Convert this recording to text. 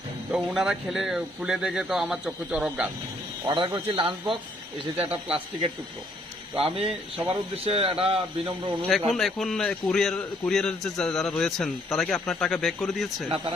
তো ওনারা খুলে দেখে তো আমার চক্ষু চড়ক গাছ। অর্ডার করছি লাঞ্চ বক্স, এসেছে একটা প্লাস্টিকের টুকরো। তো আমি সবার উদ্দেশ্যে একটা বিনম্র অনুরোধ। এখন কুরিয়ারের যে যারা রয়েছেন, তারা কি আপনার টাকা ব্যাক করে দিয়েছে? না, তারা।